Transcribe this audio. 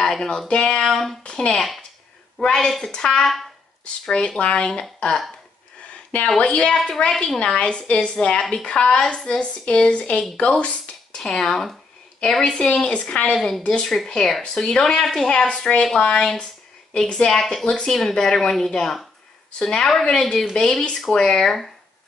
Diagonal down, connect. Right at the top, straight line up. Now what you have to recognize is that because this is a ghost town, everything is kind of in disrepair. So you don't have to have straight lines exact. It looks even better when you don't. So now we're going to do baby square.